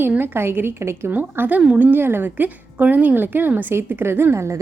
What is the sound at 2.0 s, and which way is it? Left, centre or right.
Speech, right.